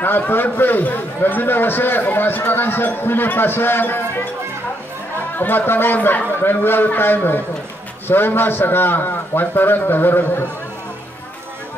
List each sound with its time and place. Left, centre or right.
0.0 s a man's voice: left
5.4 s a man's voice: left